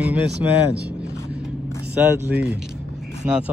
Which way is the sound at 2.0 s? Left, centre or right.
Centre.